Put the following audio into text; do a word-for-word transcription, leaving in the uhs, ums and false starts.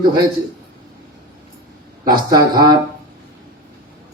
হয়েছে, রাস্তাঘাট।